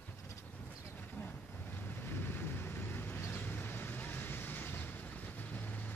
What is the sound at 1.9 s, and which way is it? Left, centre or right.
Vehicle, left.